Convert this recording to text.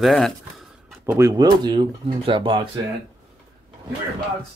That, but we will do, where's that box at? Come here, box.